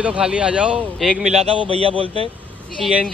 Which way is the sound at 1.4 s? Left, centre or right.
Centre.